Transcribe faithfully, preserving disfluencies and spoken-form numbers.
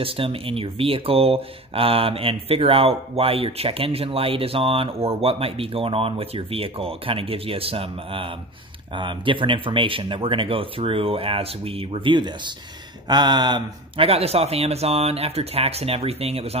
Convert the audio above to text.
System in your vehicle um, and figure out why your check engine light is on or what might be going on with your vehicle. It kind of gives you some um, um, different information that we're gonna go through as we review this. Um, I got this off Amazon after tax and everything. It was